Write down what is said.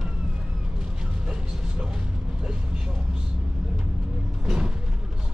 Next stop, Leyton Shops.